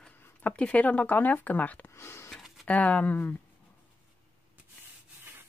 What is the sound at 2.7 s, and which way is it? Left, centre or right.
Speech, centre.